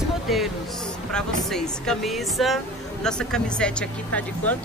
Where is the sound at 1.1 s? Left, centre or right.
Centre.